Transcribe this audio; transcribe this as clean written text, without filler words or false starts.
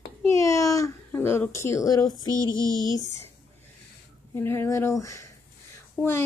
Yeah, her little cute little feeties. And her little one.